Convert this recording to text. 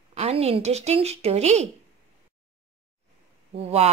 An interesting story? Wow.